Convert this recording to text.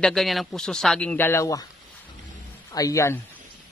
Dagan niya ng puso saging dalawa. Ayan.